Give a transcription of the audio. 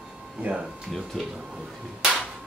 Yeah. Newton, okay.